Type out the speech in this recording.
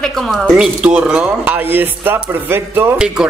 Cómodo. Mi turno. Ahí está, perfecto. Y con